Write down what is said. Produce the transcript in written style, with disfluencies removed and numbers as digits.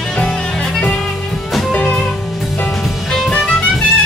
(no speech)